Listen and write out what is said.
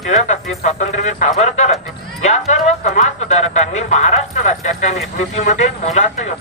टिळक असतील, स्वातंत्र्यवीर सावरकर असतील, या सर्व समाज सुधारकांनी महाराष्ट्र राज्याच्या निर्मितीमध्ये मोलाचं.